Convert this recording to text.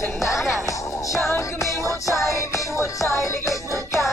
นั้นน่ะฉันก็มีหัวใจมีหัวใจเล็กๆเหมือนกัน